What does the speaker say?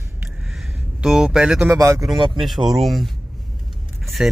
तो पहले तो मैं बात करूंगा अपने शोरूम से।